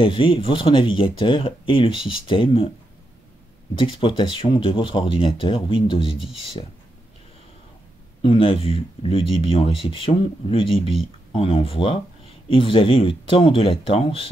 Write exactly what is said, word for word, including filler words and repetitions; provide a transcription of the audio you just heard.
Avez votre navigateur et le système d'exploitation de votre ordinateur Windows dix. On a vu le débit en réception, le débit en envoi, et vous avez le temps de latence.